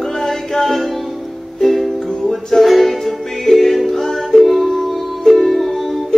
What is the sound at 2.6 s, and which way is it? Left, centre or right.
Music, centre.